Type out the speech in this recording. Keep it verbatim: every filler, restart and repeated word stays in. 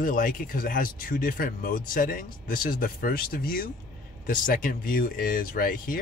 Really like it because it has two different mode settings. This is the first view. The second view is right here.